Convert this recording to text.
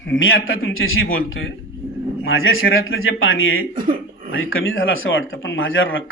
मी आता तुमच्याशी बोलतोय, माझ्या शरीरातलं जे पाणी आहे म्हणजे कमी झालं असं वाटतं, पण माझ्या रक्त.